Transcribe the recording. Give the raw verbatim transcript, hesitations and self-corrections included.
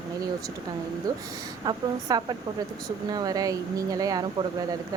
யோசிச்சுட்டு இருக்காங்க இந்து. அப்புறம் சாப்பாடு போடுறதுக்கு சுகுணா வர, நீங்களாம் யாரும் போடக்கூடாது, அதுக்கு.